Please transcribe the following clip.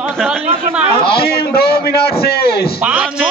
अंतिम 2 मिनट शेष।